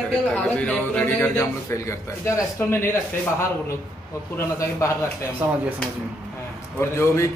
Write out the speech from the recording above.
फिर वो रेडी करके हम लोग सेल करता है। इधर रेस्टोरेंट में नहीं रखते, बाहर वो लोग और पुराना जाके बाहर रखते हैं। समझ गया, समझ गया। और जो भी।